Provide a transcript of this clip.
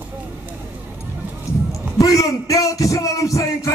Buyurun bir alkış alalım Sayın.